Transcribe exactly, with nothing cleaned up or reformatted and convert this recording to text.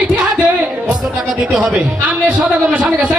কত টাকা দিতে হবে? আপনি সদাগর মশাইয়ের কাছে।